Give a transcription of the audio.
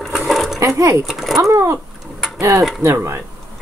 And hey, I'm gonna... never mind.